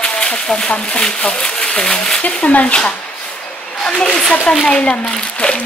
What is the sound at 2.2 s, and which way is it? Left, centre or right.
Speech, left.